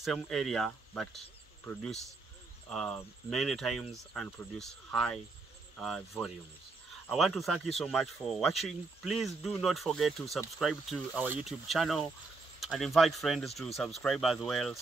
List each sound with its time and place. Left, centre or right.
0.0 s speech: centre
2.7 s speech: centre